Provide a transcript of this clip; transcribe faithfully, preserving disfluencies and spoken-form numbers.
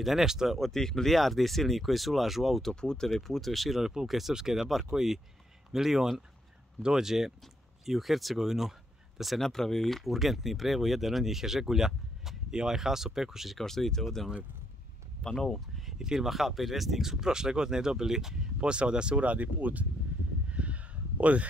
I da nešto od tih milijardi silnih koji se ulažu u autoputeve, puteve širom Republike Srpske, da bar koji milion dođe i u Hercegovinu, da se napravi urgentni prevoj. Jedan od njih je Žegulja i ovaj Haso Pekušić, kao što vidite ovdje na panou, i firma H P Investing su prošle godine dobili posao da se uradi put od